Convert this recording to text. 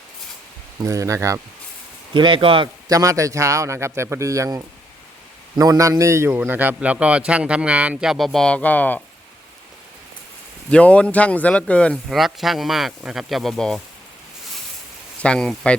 นี่นะครับ ทีแรกก็จะมาแต่เช้านะครับ แต่พอดียังโน่นนั่นนี่อยู่นะครับ แล้วก็ช่างทำงานเจ้าบอก็ โยนช่างเสียเหลือเกิน รักช่างมากนะครับ เจ้าบอบอสั่งไป